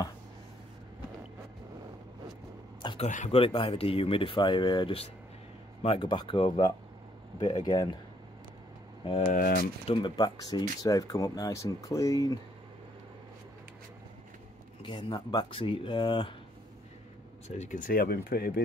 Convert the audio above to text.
I've got it by the dehumidifier here. Just might go back over that bit again. Done the back seat, so they've come up nice and clean. Again, that back seat there. So as you can see, I've been pretty